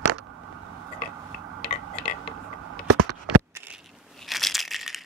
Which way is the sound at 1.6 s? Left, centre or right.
Centre.